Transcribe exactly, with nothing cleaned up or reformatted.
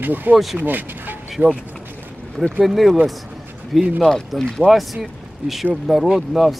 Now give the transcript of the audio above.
Ми хочемо, щоб припинилась війна в Донбасі і щоб народ наш.